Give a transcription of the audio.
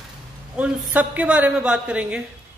उन सब के बारे में बात करेंगे।